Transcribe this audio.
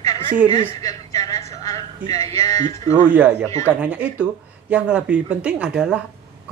Karena dia juga bicara soal budaya. Oh iya, bukan hanya itu. Yang lebih penting adalah.